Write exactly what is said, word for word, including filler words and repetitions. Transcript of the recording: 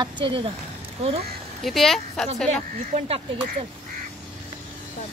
सातशे दे दा. करू. किती आहे? सातशे. सगळ्या. ही पण टाकते, घे चल.